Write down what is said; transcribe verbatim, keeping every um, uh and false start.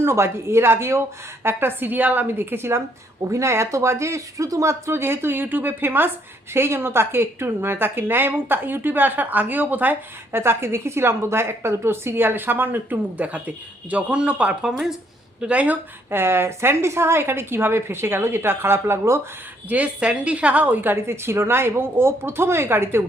বাজে। এর আগেও একটা সিরিয়াল আমি দেখেছিলাম, অভিনয় এত বাজে, শুধুমাত্র যেহেতু ইউটিউবে ফেমাস সেই জন্য তাকে একটু মানে তাকে নেয়, এবং তা ইউটিউবে আসার আগেও বোধহয় তাকে দেখেছিলাম বোধহয় একটা দুটো সিরিয়ালে সামান্য একটু মুখ দেখাতে, জঘন্য পারফরমেন্স। তো যাই হোক, স্যান্ডি সাহা এখানে কিভাবে ফেসে গেল, যেটা খারাপ লাগলো যে স্যান্ডি সাহা ওই গাড়িতে ছিল না এবং ও প্রথমে ওই গাড়িতে।